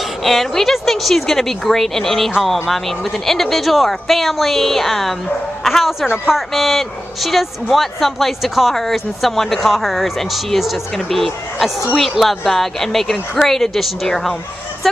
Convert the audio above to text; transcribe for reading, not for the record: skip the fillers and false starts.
And we just think she's going to be great in any home. I mean, with an individual or a family, a house or an apartment. She just wants someplace to call hers and someone to call hers, and she is just going to be a sweet love bug and making a great addition to your home. So